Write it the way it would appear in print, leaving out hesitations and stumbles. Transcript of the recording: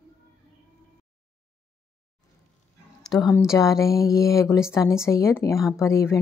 तो हम जा रहे हैं, ये है गुलिस्तान सैयद, यहाँ पर इवेंट।